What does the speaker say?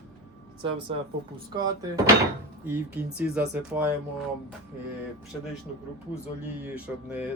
Це все попускати. І в кінці засипаємо пшеничну крупу з олією, щоб не